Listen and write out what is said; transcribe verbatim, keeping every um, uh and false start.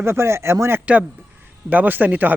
ব্যাপারে এমন একটা ব্যবস্থা নিতে হবে।